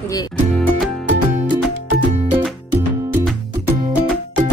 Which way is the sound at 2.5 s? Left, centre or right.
Centre.